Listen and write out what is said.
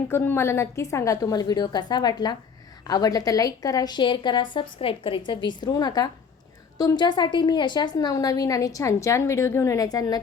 करून मला नक्की सांगा तुम्हाला व्हिडिओ कसा वाटला. आवडला तर लाईक करा, शेअर करा, सबस्क्राईब करायचं विसरू नका. तुमच्यासाठी मी अशाच नवनवीन आणि छान छान व्हिडिओ घेऊन येण्याचा.